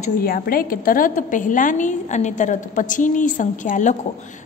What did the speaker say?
જોઈએ આપણે કે તરત પહેલાંની અને તરત પછીની સંખ્યા લખો.